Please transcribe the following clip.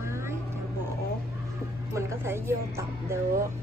Máy chạy bộ mình có thể vô tập được.